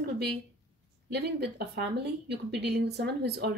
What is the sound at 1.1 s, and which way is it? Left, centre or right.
Speech, right.